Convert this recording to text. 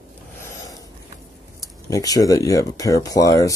Make sure that you have a pair of pliers.